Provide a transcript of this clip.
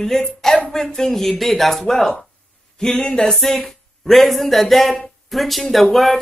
Everything he did as well. Healing the sick, raising the dead, preaching the word.